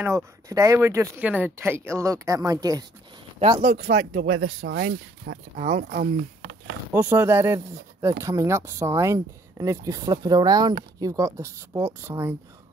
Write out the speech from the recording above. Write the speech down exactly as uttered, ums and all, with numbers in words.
Today we're just gonna take a look at my desk. That looks like the weather sign that's out. Um, also that is the coming up sign, and if you flip it around, you've got the sports sign.